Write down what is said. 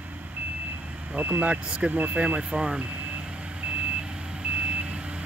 Welcome back to Skidmore Family Farm.